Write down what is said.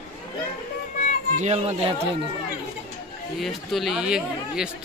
रियलमा देखाएको थिएन। यस्तोले यस्तो।